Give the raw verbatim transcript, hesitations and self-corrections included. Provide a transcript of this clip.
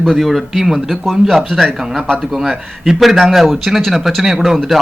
சேதுபதியோட team வந்துட்டு கொஞ்சம் upset ஆயிருக்காங்கன்னா பார்த்துக்கோங்க. இப்படி தாங்க ஒரு சின்ன சின்ன பிரச்சனையை கூட வந்துட்டு.